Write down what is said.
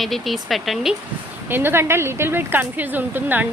అనేది తీసి పెట్టండి, ఎందుకంటే little bit confuse ఉంటుందండి.